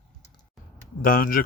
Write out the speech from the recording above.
Daha önce.